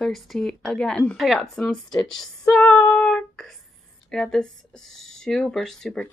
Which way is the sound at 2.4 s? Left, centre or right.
Centre.